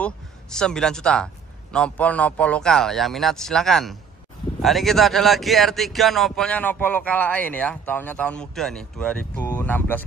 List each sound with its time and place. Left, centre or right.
0.0 s speech: centre